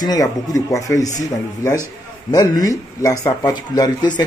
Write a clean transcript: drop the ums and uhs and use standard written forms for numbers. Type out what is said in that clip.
Sinon, il y a beaucoup de coiffeurs ici dans le village. Mais lui, là, sa particularité, c'est